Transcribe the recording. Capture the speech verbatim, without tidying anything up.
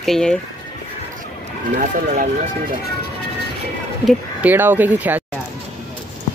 कहीं है। मैं तो लड़ाऊंगा सीधा। ये टेढ़ा होके क्यों खींच।